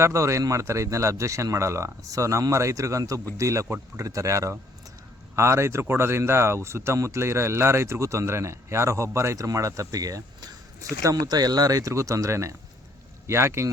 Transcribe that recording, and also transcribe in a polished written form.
ಸರ್ಕಾರದವ್ರು ಏನು ಮಾಡ್ತಾರೆ? ಇದನ್ನೆಲ್ಲ ಅಬ್ಜೆಕ್ಷನ್ ಮಾಡಲ್ವ? ಸೊ ನಮ್ಮ ರೈತರಿಗಂತೂ ಬುದ್ಧಿ ಇಲ್ಲ, ಕೊಟ್ಬಿಟ್ಟಿರ್ತಾರೆ ಯಾರೋ. ಆ ರೈತರು ಕೊಡೋದ್ರಿಂದ ಸುತ್ತಮುತ್ತಲ ಇರೋ ಎಲ್ಲ ರೈತರಿಗೂ ತೊಂದರೆನೇ. ಯಾರೋ ಒಬ್ಬ ರೈತರು ಮಾಡೋ ತಪ್ಪಿಗೆ ಸುತ್ತಮುತ್ತ ಎಲ್ಲ ರೈತರಿಗೂ ತೊಂದರೆನೇ. ಯಾಕೆ ಹಿಂಗೆ?